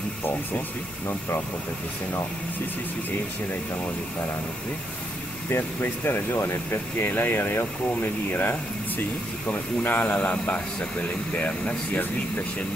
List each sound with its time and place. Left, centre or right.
5.6 s speech: left